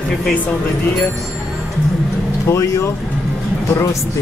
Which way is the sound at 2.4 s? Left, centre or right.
Left.